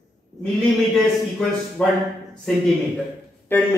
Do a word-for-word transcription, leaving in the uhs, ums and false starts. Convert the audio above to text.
millimeters equals one centimeter. ten.